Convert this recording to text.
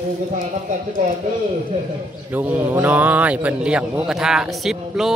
ลุงหนูน้อยเพิ่นเลี้ยงหมูกระทะ 10 โล